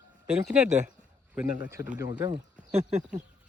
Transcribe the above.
Benimki nerede? Benden kaçıyordu biliyor musunuz değil mi?